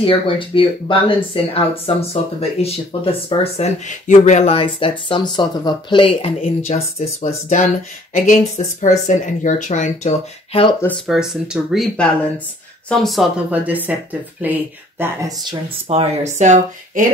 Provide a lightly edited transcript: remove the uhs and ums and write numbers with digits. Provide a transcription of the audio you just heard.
You're going to be balancing out some sort of an issue for this person. You realize that some sort of a play and injustice was done against this person, and you're trying to help this person to rebalance some sort of a deceptive play that has transpired. So it